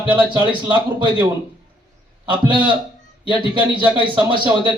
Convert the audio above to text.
आपल्याला 40 लाख रुपये देऊन आपल्या या ठिकाणी ज्या काही समस्या होत्या.